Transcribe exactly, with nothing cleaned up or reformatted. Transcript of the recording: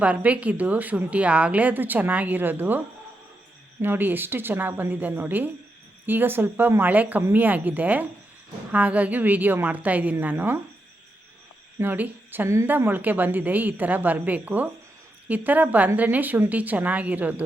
ಬರಬೇಕಿದು ಶುಂಠಿ, ಆಗಲೇ ಅದು ಚೆನ್ನಾಗಿರೋದು. ನೋಡಿ ಎಷ್ಟು ಚೆನ್ನಾಗಿ ಬಂದಿದೆ ನೋಡಿ. ಈಗ ಸ್ವಲ್ಪ ಮಳೆ ಕಮ್ಮಿ ಆಗಿದೆ, ಹಾಗಾಗಿ ವಿಡಿಯೋ ಮಾಡ್ತಾಯಿದ್ದೀನಿ ನಾನು. ನೋಡಿ ಚಂದ ಮೊಳಕೆ ಬಂದಿದೆ. ಈ ಥರ ಬರಬೇಕು, ಈ ಥರ ಬಂದ್ರೇ ಶುಂಠಿ ಚೆನ್ನಾಗಿರೋದು.